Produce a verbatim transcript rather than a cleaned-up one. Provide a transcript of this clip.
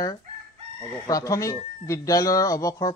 প্ৰাথমিক বিদ্যালয়ৰ অৱসৰ।